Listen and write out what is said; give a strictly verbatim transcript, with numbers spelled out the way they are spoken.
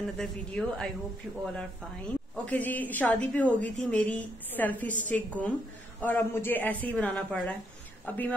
Another video. I hope you all are fine. Okay जी, शादी पे हो गई थी मेरी सेल्फी स्टिक गुम और अब मुझे ऐसे ही बनाना पड़ रहा है। अभी मैं।